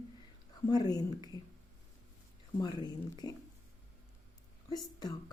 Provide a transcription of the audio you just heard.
Хмаринки. Хмаринки. Ось так.